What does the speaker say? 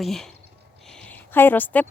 Хай росте.